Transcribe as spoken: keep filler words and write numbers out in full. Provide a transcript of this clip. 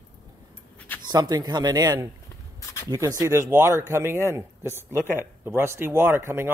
Something coming in. You can see there's water coming in. Just look at the rusty water coming